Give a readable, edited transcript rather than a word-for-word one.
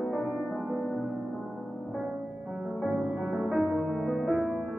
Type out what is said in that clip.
(no speech)